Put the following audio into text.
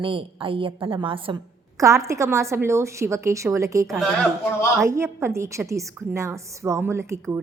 అయ్యప్పల మాసం. కార్తీక మాసంలో శివకేశవులకే కాదండి, అయ్యప్ప దీక్ష తీసుకున్న స్వాములకి కూడా.